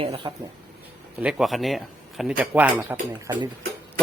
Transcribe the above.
นะครับเนี่ย จะเล็กกว่าคันนี้ คันนี้จะกว้างนะครับเนี่ยคันนี้